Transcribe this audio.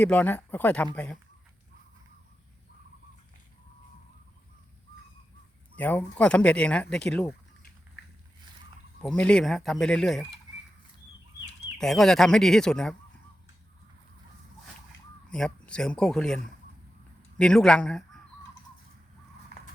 บร้อนฮะค่อยๆทำไปครับ เดี๋ยวก็สำเร็จเองนะฮะได้กินลูก ผมไม่รีบนะฮะทำไปเรื่อยๆครับ แต่ก็จะทำให้ดีที่สุดนะครับ นี่ครับ เสริมโคกทุเรียน ดินลูกรังนะฮะ